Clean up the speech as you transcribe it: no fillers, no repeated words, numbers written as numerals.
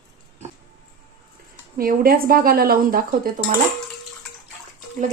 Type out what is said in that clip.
मी एवढ्याच भागाला लावून दाखवते तुम्हाला.